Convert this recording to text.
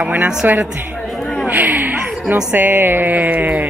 Buena suerte. No sé.